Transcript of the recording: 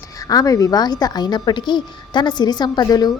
ఆమె వివాహిత అయినప్పటికీ తన సిరి సంపదలు,